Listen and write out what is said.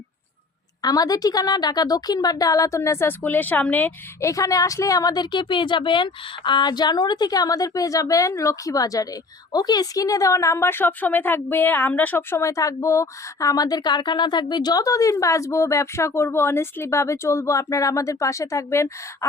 আমাদের ঠিকানা ঢাকা দক্ষিণ বাড্ডা আলাতুন্নেসা স্কুলের সামনে। এখানে আসলেই আমাদেরকে পেয়ে যাবেন। আর জানুয়ারি থেকে আমাদের পেয়ে যাবেন লক্ষ্মীবাজারে। ওকে, স্ক্রিনে দেওয়া নাম্বার সব সময় থাকবে, আমরা সব সময় থাকবো, আমাদের কারখানা থাকবে, যতদিন বাঁচবো ব্যবসা করবো, অনেস্টলিভাবে চলবো, আপনারা আমাদের পাশে থাকবেন।